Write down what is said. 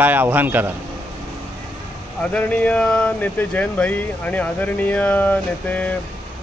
काय आव्हान कराल? आदरणीय नेते जयंतभाई आणि आदरणीय नेते